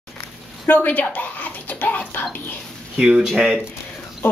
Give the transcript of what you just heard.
Look at the bath, it's a bad puppy. Huge head.